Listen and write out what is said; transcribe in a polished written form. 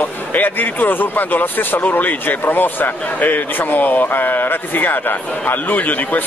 E addirittura usurpando la stessa loro legge promossa, ratificata a luglio di quest'anno.